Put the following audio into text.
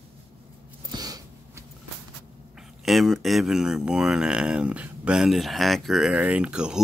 Evan Reborn and Bandit Hacker are in cahoots.